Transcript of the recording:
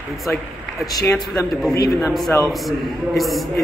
It's like a chance for them to believe in themselves is